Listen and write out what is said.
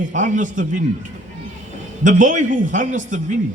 Harnessed the wind. The boy who harnessed the wind.